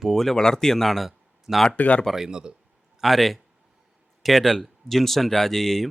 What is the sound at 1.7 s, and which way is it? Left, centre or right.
Speech, left.